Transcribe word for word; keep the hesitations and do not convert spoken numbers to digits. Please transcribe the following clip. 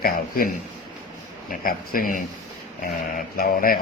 กล่าวขึ้น นะครับ ซึ่ง เราได้